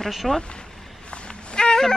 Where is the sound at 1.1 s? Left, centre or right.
Left.